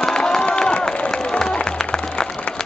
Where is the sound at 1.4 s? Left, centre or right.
Centre.